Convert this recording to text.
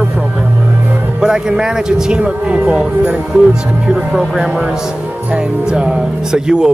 Programmer, but I can manage a team of people that includes computer programmers and So you will.